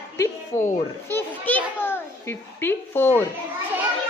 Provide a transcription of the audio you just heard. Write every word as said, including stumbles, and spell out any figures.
Fifty four. Fifty four. Fifty four.